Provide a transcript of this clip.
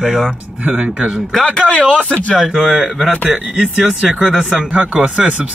Da vam kažem to. Kakav je osjećaj? To je, brate, isti osjećaj kao da sam hakao sve.